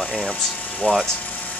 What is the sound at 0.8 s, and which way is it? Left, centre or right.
Speech, left.